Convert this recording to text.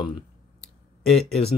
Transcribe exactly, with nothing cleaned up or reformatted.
Um, it is.